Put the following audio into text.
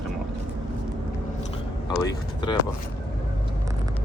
Тримати. Але їхати треба.